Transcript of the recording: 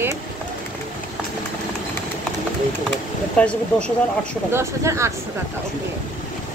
Price হবে 10,800 টাকা। 10,800 টাকা, ওকে।